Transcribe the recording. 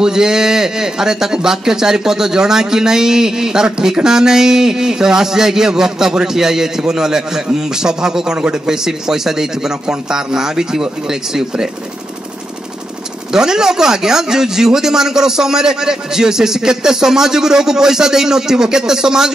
ଯେ ଆରେ ତାକୁ ବାକ୍ୟ ଚାରିପଦ ଜଣା କି ନାହିଁ, ତାର ଠିକଣା ନାହିଁ। ତ ଆସି ଯାଇକି ବକ୍ତା ପରେ ଠିଆ ହେଇଯାଇଥିବ, ନହେଲେ ସଭାକୁ କଣ ଗୋଟେ ବେଶୀ ପଇସା ଦେଇଥିବ ନା କଣ, ତାର ନାଁ ବି ଥିବ ଫ୍ଲେକ୍ସି ଉପରେ। ଧନୀ ଲୋକ ଆଜ୍ଞା, ଯୋଉ ଯିହୁଦୀ ମାନଙ୍କର ସମୟରେ ସେ କେତେ ସମାଜ ଗୃହକୁ ପଇସା ଦେଇନଥିବ, କେତେ ସମାଜ।